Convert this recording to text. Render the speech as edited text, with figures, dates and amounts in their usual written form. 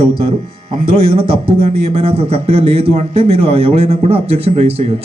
అవుతారు. అందులో ఏదైనా తప్పు కానీ ఏమైనా కరెక్ట్గా లేదు అంటే మీరు ఎవరైనా కూడా అబ్జెక్షన్ రైజ్ చేయొచ్చు.